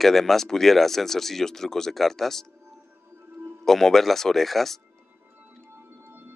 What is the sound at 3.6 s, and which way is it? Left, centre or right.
Speech, centre.